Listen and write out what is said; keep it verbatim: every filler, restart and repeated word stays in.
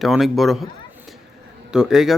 অনেক বড় হবে। তো এই।